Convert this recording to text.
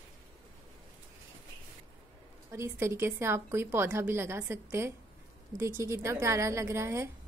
और इस तरीके से आप कोई पौधा भी लगा सकते हैं। देखिए कितना प्यारा लग रहा है।